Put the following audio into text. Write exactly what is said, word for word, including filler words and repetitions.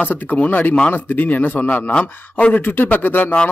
மாசத்துக்கு முன்னாடி மானஸ் திடீர்னு என்ன சொன்னார்னா, அவருடைய ட்விட்டர் பக்கத்துல நானும்